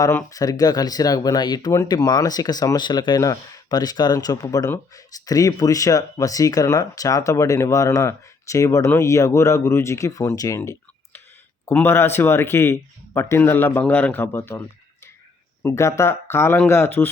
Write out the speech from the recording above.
సరిగ్గా కలిసి రాకపోయినా ఎటువంటి మానసిక సమస్యలకైనా పరిష్కారం చూపబడును. స్త్రీ పురుష వశీకరణ, చేతబడి నివారణ చేయబడును. ఈ అఘోరా గురూజీకి ఫోన్ చేయండి. కుంభరాశి వారికి పట్టిందల్లా బంగారం కాబోతోంది. గత కాలంగా.